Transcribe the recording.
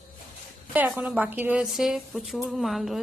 এখনো বাকি রয়েছে, প্রচুর মাল রয়েছে।